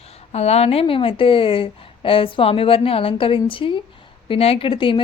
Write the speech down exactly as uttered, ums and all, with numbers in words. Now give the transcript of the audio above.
అలానే మేమైతే స్వామివారిని అలంకరించి వినాయకుడి థీమే.